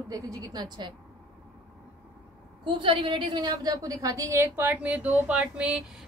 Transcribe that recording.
देख लीजिए कितना अच्छा है। खूब सारी वेराइटीज मैंने आपको दिखा दी, एक पार्ट में, दो पार्ट में।